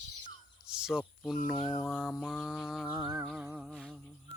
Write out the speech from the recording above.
স্বপ্ন আমার।